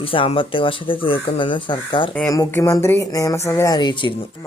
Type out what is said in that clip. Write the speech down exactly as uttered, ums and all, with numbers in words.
ഈ സാമ്പത്തിക വർഷത്തിൽ തീർക്കുമെന്ന് സർക്കാർ മുഖ്യമന്ത്രി നിയമസഭയിൽ അറിയിച്ചിരുന്നു.